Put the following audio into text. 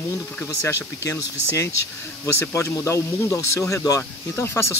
Mundo porque você acha pequeno o suficiente, você pode mudar o mundo ao seu redor. Então faça.